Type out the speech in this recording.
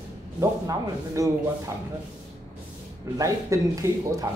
Đốt nóng là nó đưa qua thận, nó lấy tinh khí của thận.